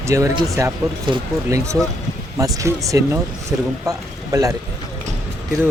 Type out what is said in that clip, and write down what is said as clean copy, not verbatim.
Jevargi, Shahapur, Surapur, Lingsugur, Maski, Sinnur, Siruguppa, Ballari. ಇದು.